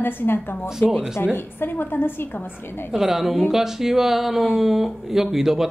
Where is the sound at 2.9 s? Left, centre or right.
Centre.